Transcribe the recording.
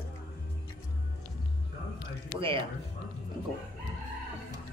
不给了，够。